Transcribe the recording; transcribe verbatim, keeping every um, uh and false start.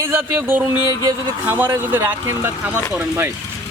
এই জাতীয় গরু নিয়ে গিয়ে যদি খামারে যদি রাখেন বা খামার করেন ভাই।